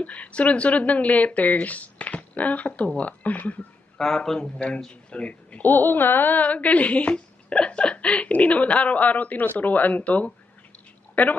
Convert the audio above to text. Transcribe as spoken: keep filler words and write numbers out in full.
Sunod-sunod ng letters. Nakakatuwa. Kahapon, Ganji, tuloy-tuloy. Oo nga, ang galing. Hindi naman araw-araw tinuturuan to. Pero